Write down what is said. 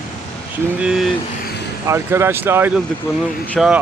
Şimdi arkadaşla ayrıldık. Onu uçağa.